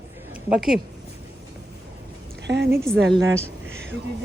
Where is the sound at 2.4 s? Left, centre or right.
Right.